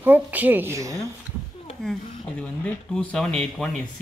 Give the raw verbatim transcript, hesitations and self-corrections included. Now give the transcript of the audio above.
Okay. இது இது வந்து two seven eight one S.